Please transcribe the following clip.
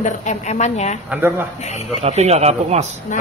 Under MM-an ya. Under lah, under. Tapi nggak kapok, Mas. Nah.